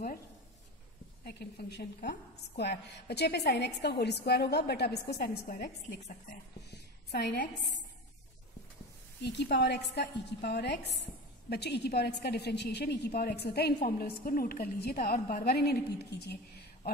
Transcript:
Second function का square. बच्चे, यहाँ पे साइन एक्स का होल स्क्वायर होगा, बट आप इसको sine square x लिख सकते हैं। साइन एक्स ई की पावर एक्स का ई की पावर एक्स, बच्चों ई की पावर एक्स का डिफ्रेंशिएशन ई की पावर एक्स होता है। इन फॉर्मूलाज को नोट कर लीजिए और बार बार इन्हें रिपीट कीजिए। और